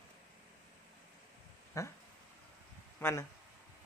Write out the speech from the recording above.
Hah? Mana?